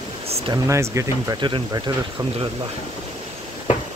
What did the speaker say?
Stamina is getting better and better, alhamdulillah.